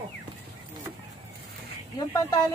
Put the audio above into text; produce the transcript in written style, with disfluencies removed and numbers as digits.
Yung pantali.